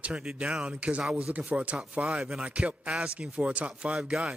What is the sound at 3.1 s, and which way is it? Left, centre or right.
Speech, right.